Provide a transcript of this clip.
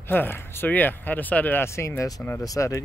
So yeah, I decided I seen this and I decided,